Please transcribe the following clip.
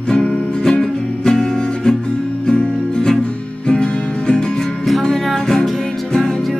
Coming out of my cage and I'ma do